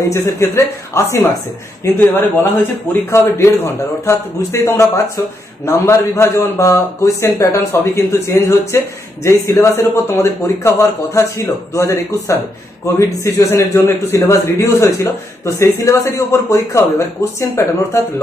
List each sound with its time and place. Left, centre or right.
0.1 s speech: left
13.5 s a man's voice: left